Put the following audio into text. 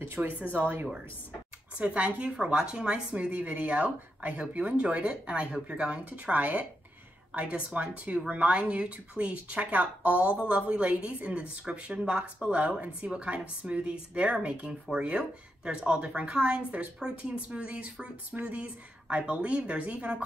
The choice is all yours. So thank you for watching my smoothie video. I hope you enjoyed it and I hope you're going to try it. I just want to remind you to please check out all the lovely ladies in the description box below and see what kind of smoothies they're making for you. There's all different kinds. There's protein smoothies, fruit smoothies. I believe there's even a